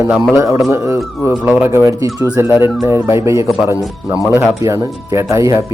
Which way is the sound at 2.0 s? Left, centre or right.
Right.